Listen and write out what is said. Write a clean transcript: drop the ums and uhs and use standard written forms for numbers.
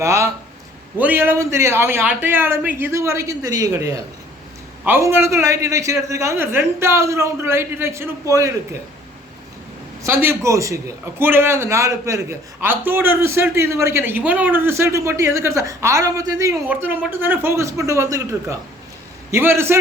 ஒரு இளவும் தெரியாது. அவங்க அடையாளமே இது வரைக்கும் தெரிய கிடையாது. அவங்களுக்கும் லைட் டிடெக்ஷன் எடுத்திருக்காங்க. ரெண்டாவது ரவுண்டு லைட் டிடெக்ஷனும் போயிருக்கு சந்தீப் கோஷுக்கு, கூடவே அந்த 4 பேருக்கு. அதோட ரிசல்ட் இது வரைக்கும் என்ன? இவனோட ரிசல்ட் மட்டும் எதுக்கு எடுத்தா? ஆரம்பத்துலேருந்து இவன் ஒருத்தனை மட்டும் தானே ஃபோக்கஸ் பண்ணிட்டு வந்துக்கிட்டு இருக்கான். இவன் ரிசல்ட்.